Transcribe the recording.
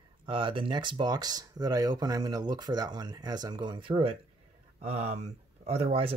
The next box that I open, I'm going to look for that one as I'm going through it. Otherwise,